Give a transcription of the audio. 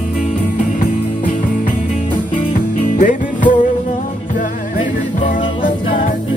Maybe for a long time. Maybe for a long time.